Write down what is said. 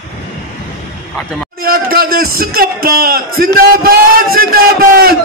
Ate. Gandhi zindabad, zindabad, zindabad.